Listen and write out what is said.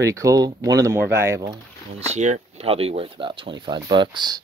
Pretty cool. One of the more valuable ones here. Probably worth about 25 bucks.